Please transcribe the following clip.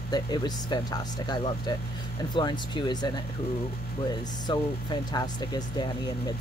It was fantastic. I loved it. And Florence Pugh is in it, who was so fantastic as Dani in